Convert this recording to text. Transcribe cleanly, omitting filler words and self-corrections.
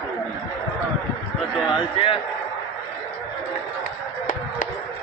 200 હાલ છે.